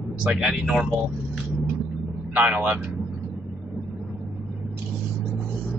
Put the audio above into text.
It's like any normal 911.